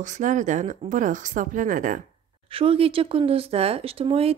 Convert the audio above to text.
Laridan biri hisoblanadi. Shu kecha kunduzda ijtimoiy.